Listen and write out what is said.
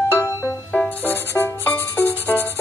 (no speech)